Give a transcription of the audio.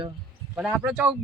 પણ આપણે ચો.